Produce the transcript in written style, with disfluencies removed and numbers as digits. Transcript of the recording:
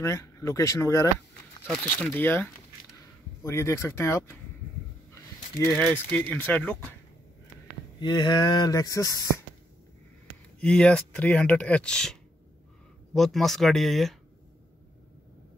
में लोकेशन वगैरह सब सिस्टम दिया है। और ये देख सकते हैं आप, ये है इसकी इनसाइड लुक। ये है लेक्सस ES 300h, बहुत मस्त गाड़ी है ये।